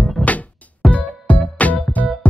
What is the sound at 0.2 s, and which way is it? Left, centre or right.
Music, left.